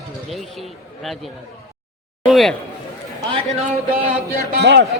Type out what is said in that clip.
જય શ્રી રાધે રાધે. તુવેર. 8, 9, 10, 11, 12.